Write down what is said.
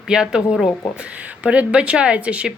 2025 року. Передбачається, що